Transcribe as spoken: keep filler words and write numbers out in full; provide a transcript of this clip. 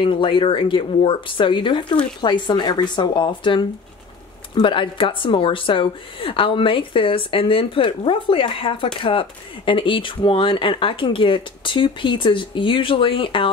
Later and get warped, so you do have to replace them every so often. But I've got some more, so I'll make this and then put roughly a half a cup in each one, and I can get two pizzas usually out.